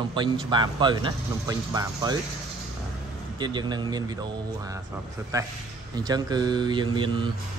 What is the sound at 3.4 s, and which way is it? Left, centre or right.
A man's voice, centre.